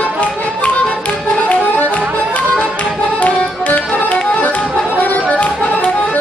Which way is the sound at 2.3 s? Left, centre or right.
Left.